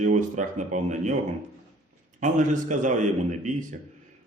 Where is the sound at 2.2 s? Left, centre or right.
Right.